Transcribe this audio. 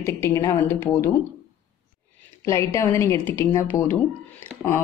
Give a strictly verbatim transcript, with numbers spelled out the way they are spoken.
எடுத்துக்கிட்டிங்கன்னா வந்து போதும். லைட்டாக வந்து நீங்கள் எடுத்துக்கிட்டிங்கன்னா போதும்.